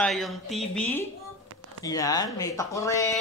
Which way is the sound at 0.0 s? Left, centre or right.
Centre.